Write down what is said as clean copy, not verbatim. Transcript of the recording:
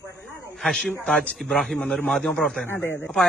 ഹാഷിം താജ് ഇബ്രാഹിം എന്നൊരു മാധ്യമ പ്രവർത്തകൻ. അപ്പൊ.